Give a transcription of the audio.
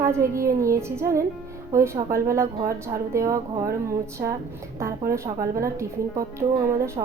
কাজ এগিয়ে নিয়েছি জানেন। ওই সকালবেলা ঘর ঝাড়ু দেওয়া, ঘর মোছা, তারপরে সকালবেলা টিফিনপত্রও আমাদের।